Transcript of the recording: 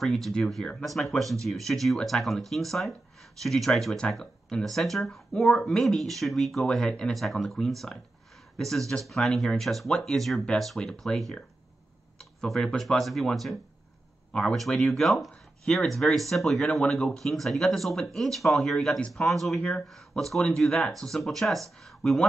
For you to do here? That's my question to you. Should you attack on the king side? Should you try to attack in the center? Or maybe should we go ahead and attack on the queen side? This is just planning here in chess. What is your best way to play here? Feel free to push pause if you want to. All right, which way do you go? Here it's very simple. You're going to want to go king side. You got this open h file here. You got these pawns over here. Let's go ahead and do that. So simple chess. We want